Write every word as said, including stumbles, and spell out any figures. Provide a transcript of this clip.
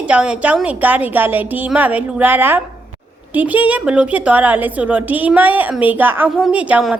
ကျောင်းရဲ့ကျောင်းနေကားတွေကလည်းဒီအမပဲလှူထားတာ။ဒီဖြစ်ရပ်ဘလို့ဖြစ်သွားတာလဲဆိုတော့ဒီအမရဲ့အမေကအောင်ဖုံးပြကျောင်းမှာ။